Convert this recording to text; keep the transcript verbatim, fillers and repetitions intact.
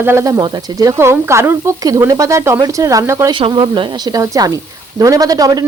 আলাদা আলাদা মত আছে। যেরকম কারুর পক্ষে ধনেপাতা আর টমেটো ছাড়া রান্না করাই সম্ভব নয়, আর সেটা হচ্ছে আমি। ধনেপাতা টমেটো।